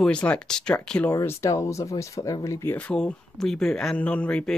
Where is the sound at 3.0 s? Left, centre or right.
Centre.